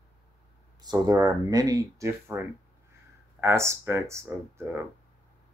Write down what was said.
So there are many different aspects of the